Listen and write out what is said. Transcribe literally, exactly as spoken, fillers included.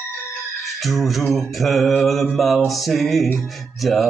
J'ai toujours peur de m'avancer.